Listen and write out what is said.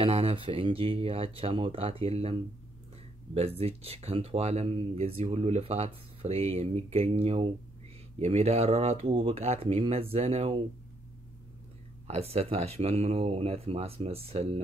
መሸናነፍ እንጂ አቻ መውጣት የለም። በዚች ከንቱ ዓለም የዚህ ሁሉ ልፋት ፍሬ የሚገኘው፣ የሜዳ አሯሯጡ ብቃት የሚመዘነው ሐሰት አሽመንምኖ እውነት ማስመሰል ነው።